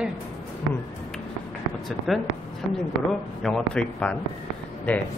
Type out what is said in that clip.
어쨌든 삼진그룹 영어 토익반. 네.